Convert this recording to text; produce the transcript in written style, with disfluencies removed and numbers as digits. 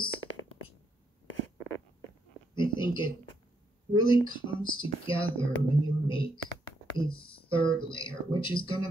I think it really comes together when you make a third layer, which is going to